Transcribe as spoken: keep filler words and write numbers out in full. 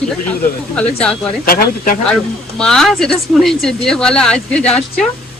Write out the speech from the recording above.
খুব ভালো চা করে। আর মা সেটা শুনেছে, দিয়ে বলে আজকে যাচ্ছ।